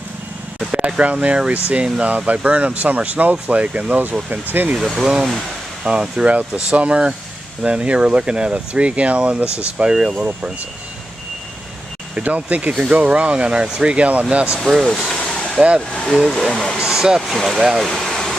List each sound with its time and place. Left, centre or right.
0.7 s speech: right
4.7 s speech: centre
5.0 s speech: centre
5.9 s speech: centre
12.2 s speech: right
14.9 s vehicle: centre
15.9 s speech: centre
16.7 s a sound: centre
17.3 s speech: centre
17.8 s vehicle: centre